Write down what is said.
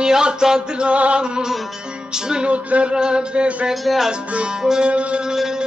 Niyata dilam ji min û te re bêfêde ez bi.